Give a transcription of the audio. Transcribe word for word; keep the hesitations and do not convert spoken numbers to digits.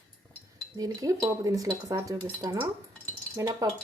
దీనికి పోపు దినుసులు ఒకసారి చూపిస్తాను. మినపప్పు.